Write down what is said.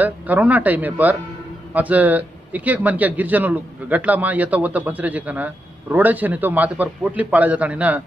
Corona टाइमे पर आज एक एक मनक्या गिरिजनुलु गटला मा येत वत बंचरे जेकन रोडे छेनी तो माथे पर पोटली पाळे जातानी ना।